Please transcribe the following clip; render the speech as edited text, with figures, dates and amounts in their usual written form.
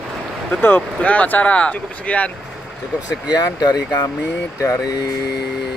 Tutup acara. Cukup sekian. Cukup sekian dari kami dari.